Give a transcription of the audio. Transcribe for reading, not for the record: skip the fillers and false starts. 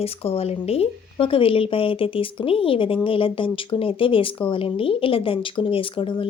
వేసుకోవాలండి. ఒక వెల్లుల్లిపాయ అయితే తీసుకుని ఈ విధంగా ఇలా దంచుకుని అయితే వేసుకోవాలండి. ఇలా దంచుకుని వేసుకోవడం వల్ల.